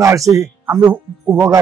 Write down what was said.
আসছি, আমি উপকার।